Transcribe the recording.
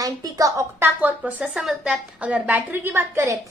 90 का octa core processor मिलता है। अगर बैटरी की बात करें